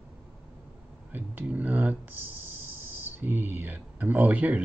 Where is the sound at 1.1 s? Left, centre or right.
Right.